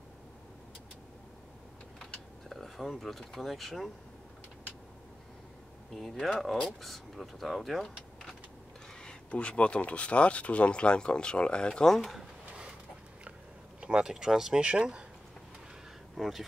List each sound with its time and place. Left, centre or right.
2.5 s speech: centre
5.9 s speech: centre
9.0 s speech: left
13.7 s speech: centre
16.2 s speech: centre